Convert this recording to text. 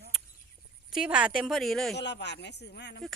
ที่ผ่าเต็มพอดีเลย ตัวละบาทไหมซื้อมาน้ำ